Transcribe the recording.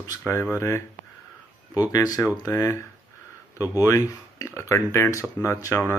Subscriber है वो कैसे होते हैं, तो वही कंटेंट्स अपना अच्छा होना।